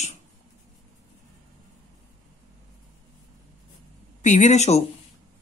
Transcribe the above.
PV ratio.